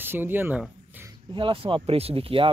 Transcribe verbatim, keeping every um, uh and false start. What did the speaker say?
Sim, um dia não. Em relação a preço de quiabo,